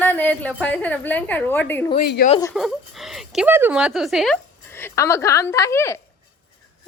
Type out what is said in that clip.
ને એટલે ભાઈ છે ને બ્લેન્કેટ ઓઢીને હુઈ ગયો હતો. કે બાજુ માથું છે? આમાં ઘામ થાય.